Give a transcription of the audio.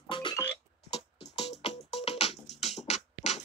(no speech)